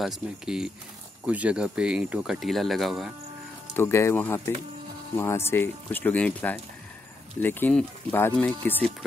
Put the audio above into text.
पास में कि कुछ जगह पे ईंटों का टीला लगा हुआ है, तो गए वहाँ पे, वहाँ से कुछ लोग ईंट लाए। लेकिन बाद में किसी।